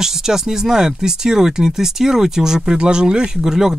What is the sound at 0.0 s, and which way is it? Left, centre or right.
Speech, centre.